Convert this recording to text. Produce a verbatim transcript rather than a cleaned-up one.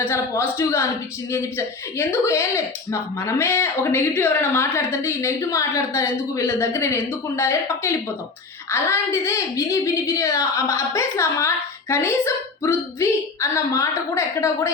చాలా పాజిటివ్గా అనిపించింది అని చెప్పేసి. ఎందుకు ఏం లేదు, మాకు మనమే ఒక నెగిటివ్ ఎవరైనా మాట్లాడుతుంటే ఈ నెగిటివ్ మాట్లాడుతున్నారు ఎందుకు, వీళ్ళ దగ్గర నేను ఎందుకు ఉండాలి అని పక్క వెళ్ళిపోతాం. అలాంటిదే విని విని విని ఆ అబ్బాయి అసలు ఆ మా కనీసం పృథ్వీ అన్న మాట కూడా ఎక్కడ కూడా.